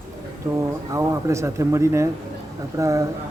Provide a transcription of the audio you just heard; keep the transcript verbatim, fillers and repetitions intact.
તો આવો આપણે સાથે મળીને આપણા.